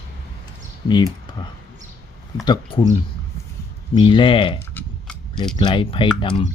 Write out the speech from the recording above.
มีพุทธคุณ มีแร่ เหล็กไหลไพดำ